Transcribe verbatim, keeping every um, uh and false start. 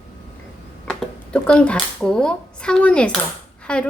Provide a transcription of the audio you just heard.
뚜껑 닫고 상온에서 하루.